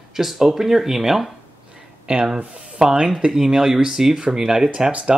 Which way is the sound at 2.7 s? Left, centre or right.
Right.